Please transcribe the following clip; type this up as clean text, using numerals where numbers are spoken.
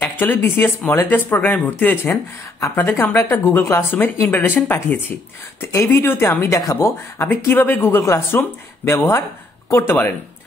Actually BCS model test প্রোগ্রামে ভর্তি হয়েছেন, আপনাদেরকে আমরা একটা গুগল ক্লাসরুমের ইনভাইটেশন পাঠিয়েছি। তো এই ভিডিওতে আমি দেখাবো আপনি কিভাবে গুগল ক্লাসরুম ব্যবহার করতে পারেন।